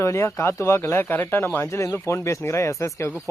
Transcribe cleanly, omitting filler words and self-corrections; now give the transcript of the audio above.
வழியாக காத்து வாக்கில் கரெக்டாக நம்ம அஞ்சலி இருந்து ஃபோன் பேசினுக்கிறேன் எஸ்எஸ்கேவுக்கு.